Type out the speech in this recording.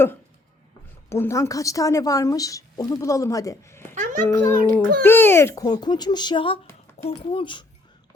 Bundan kaç tane varmış? Onu bulalım hadi. Ama korkunç. Bir. Korkunçmuş ya. Korkunç.